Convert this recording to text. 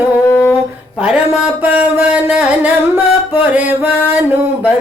ಪರಮ ಪವನ ನಮ್ಮ ಪೊರೆವನು.